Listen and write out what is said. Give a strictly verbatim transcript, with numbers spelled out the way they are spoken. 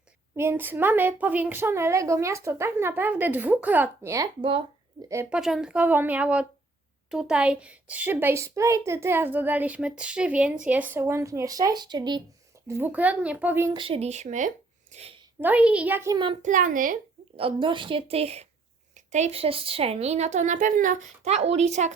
Więc mamy powiększone Lego miasto tak naprawdę dwukrotnie, bo e, początkowo miało tutaj trzy baseplate'y, teraz dodaliśmy trzy, więc jest łącznie sześć, czyli dwukrotnie powiększyliśmy. No i jakie mam plany odnośnie tych, tej przestrzeni? No to na pewno ta ulica,